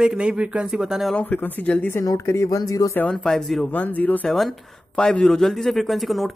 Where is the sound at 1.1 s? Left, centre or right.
Left.